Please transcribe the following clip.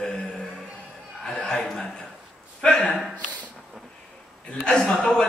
على هاي المادة. فعلا الأزمة طولت.